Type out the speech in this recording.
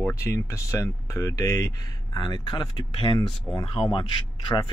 14% per day, and it kind of depends on how much traffic.